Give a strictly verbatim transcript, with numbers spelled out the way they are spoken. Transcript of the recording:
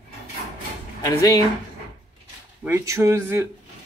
And then we choose.